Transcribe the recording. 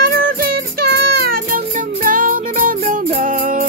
In the sky. No, no, no, no, no, no, no.